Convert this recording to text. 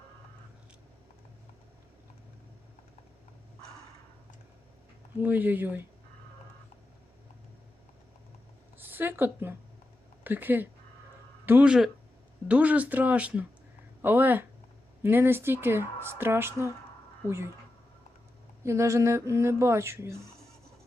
Ой-ой-ой. Сикотно. Таке. Дуже, дуже страшно. Але не настільки страшно. Ой-ой. Я навіть не бачу його.